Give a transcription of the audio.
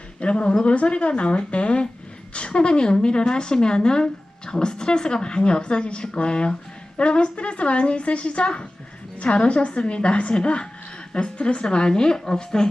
여러분 오르골 소리가 나올 때 충분히 음미를 하시면은 정말 스트레스가 많이 없어지실 거예요. 여러분 스트레스 많이 있으시죠? 잘 오셨습니다. 제가 스트레스 많이 없애.